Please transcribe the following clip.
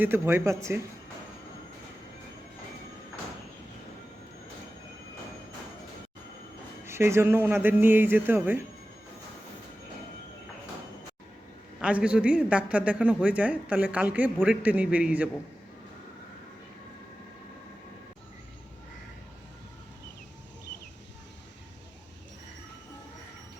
যেতে ভয় পাচ্ছে। সেই জন্য ওনাদের নিয়েই যেতে হবে। আজকে যদি ডাক্তার দেখানো হয়ে যায় তাহলে কালকে ভোরের ট্রেনেই বেরিয়ে যাব।